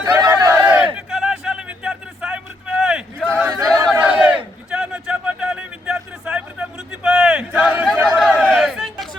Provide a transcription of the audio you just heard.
కళాశాల విద్యార్థిని సాయి మృతిపై విచారణ చేపట్టాలి. విద్యార్థిని సాయి మృతిపై.